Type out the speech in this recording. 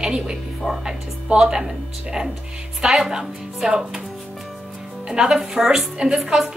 Anyway before I just bought them and styled them. So another first in this cosplay.